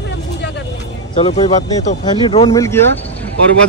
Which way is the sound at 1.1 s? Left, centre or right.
Left.